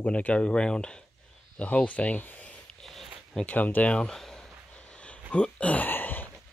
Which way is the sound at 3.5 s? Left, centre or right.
Left.